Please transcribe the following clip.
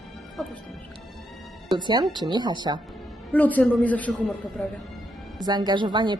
Oprócz Tomaszka. Lucjan czy Michasia? Lucjan, bo mi zawsze humor poprawia. Zaangażowanie.